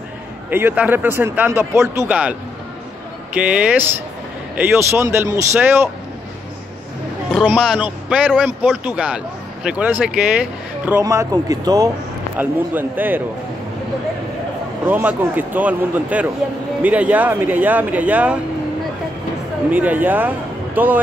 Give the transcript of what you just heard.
Ellos están representando a Portugal, que es, ellos son del Museo Romano, pero en Portugal. Recuérdense que Roma conquistó al mundo entero. Roma conquistó al mundo entero. Mire allá, mire allá, mire allá. Mire allá. Todo.